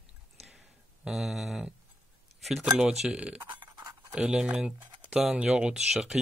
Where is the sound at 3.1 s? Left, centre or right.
Right.